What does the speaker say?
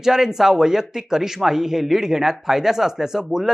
विचारेंचा वैयक्तिक करिश्माही हे लीड घेण्यात फायद्याचं असल्याचं बोललं.